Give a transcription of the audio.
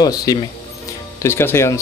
में। तो इसका सही।